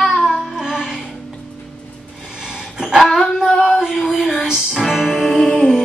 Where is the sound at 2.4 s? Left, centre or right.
Centre.